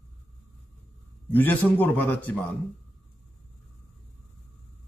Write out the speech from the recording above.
유죄 선고를 받았지만.